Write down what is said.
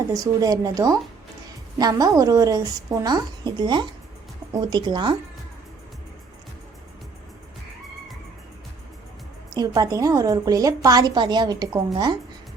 அது சூடு ஏறினதும் நம்ம ஒரு ஒரு ஸ்பூனாக இதில் ஊற்றிக்கலாம். இப்போ பார்த்திங்கன்னா ஒரு ஒரு குழியில் பாதி பாதியாக விட்டுக்கோங்க.